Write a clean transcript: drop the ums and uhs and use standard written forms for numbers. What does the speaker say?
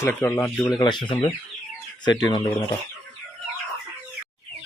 ഉള്ള അടിപൊളി കളക്ഷൻസ് നമ്മൾ സെറ്റ് ചെയ്യുന്നുണ്ട് ഇവിടെ കേട്ടോ.